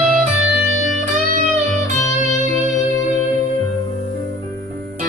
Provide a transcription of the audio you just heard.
(no speech)